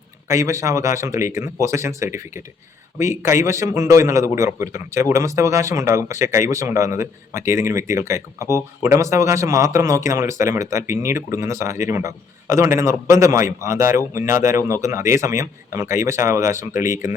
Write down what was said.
കൈവശാവകാശം തെളിയിക്കുന്ന possession certificate. അപ്പോൾ ഈ കൈവശം ഉണ്ടോ എന്നുള്ളത് കൂടി ഉറപ്പുവരുത്തണം. ചിലപ്പോൾ ഉടമസ്ഥാവകാശം ഉണ്ടാകും, പക്ഷേ കൈവശം ഉണ്ടാകുന്നത് മറ്റേതെങ്കിലും വ്യക്തികൾക്കായിരിക്കും. അപ്പോൾ ഉടമസ്ഥാവകാശം മാത്രം നോക്കി നമ്മളൊരു സ്ഥലം എടുത്താൽ പിന്നീട് കുടുങ്ങുന്ന സാഹചര്യം ഉണ്ടാകും. അതുകൊണ്ട് തന്നെ നിർബന്ധമായും ആധാരവും മുന്നാധാരവും നോക്കുന്ന അതേസമയം നമ്മൾ കൈവശാവകാശം തെളിയിക്കുന്ന